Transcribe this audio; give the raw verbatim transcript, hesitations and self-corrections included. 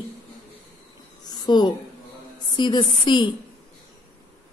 Four. See the C.